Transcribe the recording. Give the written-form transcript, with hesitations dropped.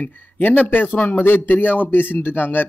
என்ன பேசுகிறோம் என்பதே தெரியாமல் பேசிட்டு இருக்காங்க.